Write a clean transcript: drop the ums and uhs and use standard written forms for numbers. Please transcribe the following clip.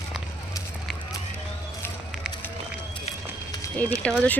এই দিকটা কত।